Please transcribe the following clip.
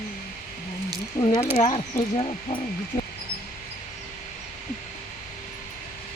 ಇವನ್ನೆಲ್ಲ ಯಾರು ಪೂಜೆ?